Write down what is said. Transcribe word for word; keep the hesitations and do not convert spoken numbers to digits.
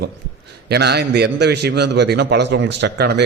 ஏன்னா இந்த எந்த விஷயமே வந்து பார்த்தீங்கன்னா பழசில் உங்களுக்கு ஸ்டக் ஆனதே.